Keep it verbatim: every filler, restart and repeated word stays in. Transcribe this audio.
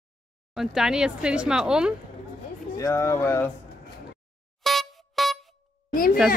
Und Dani, jetzt dreh dich mal um. Ja, well. Nehmen wir.